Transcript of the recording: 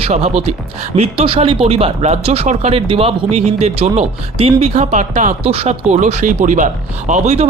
সভাপতি। বিত্তশালী পরিবার রাজ্য সরকারের দেওয়া ভূমিহীনদের জন্য 3 বিঘা পাট্টা আত্মসাৎ করল সেই পরিবার। অবৈধ।